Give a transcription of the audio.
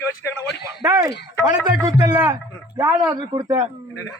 வச்சுட்டாங்கன்னா ஓடிப்பா. டேய், பணத்தை குத்தல, யாராவது கொடுத்த?